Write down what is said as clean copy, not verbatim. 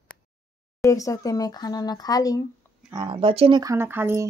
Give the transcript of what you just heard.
देख सकते हैं मैं खाना ना खा ली, बच्चे ने खाना खा लिए।